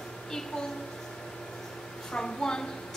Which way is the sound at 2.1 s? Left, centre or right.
Centre.